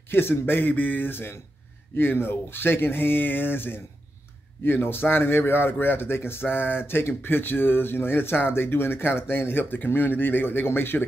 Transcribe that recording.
Kissing babies and, you know, shaking hands and, you know, signing every autograph that they can sign, taking pictures. You know, anytime they do any kind of thing to help the community, they gonna make sure the